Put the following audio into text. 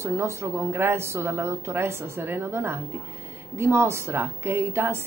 Il nostro congresso dalla dottoressa Serena Donati dimostra che i tassi